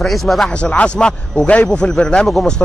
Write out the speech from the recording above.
رئيس مباحث العاصمة وجايبه في البرنامج.